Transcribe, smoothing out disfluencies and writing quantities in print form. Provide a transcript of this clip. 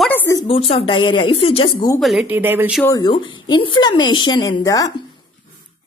What is this boots of diarrhea? If you just Google it, they will show you inflammation in the